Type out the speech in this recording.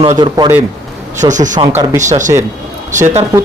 নজর পড়ে শ্বশুর শঙ্কর বিশ্বাসের। সে তার।